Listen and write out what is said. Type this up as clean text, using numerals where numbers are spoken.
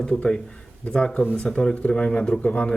Tutaj dwa kondensatory, które mają nadrukowane.